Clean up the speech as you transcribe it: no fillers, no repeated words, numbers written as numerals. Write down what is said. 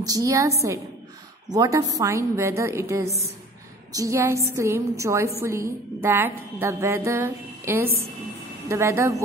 Jia said, "What a fine weather it is." Jia exclaimed joyfully that the weather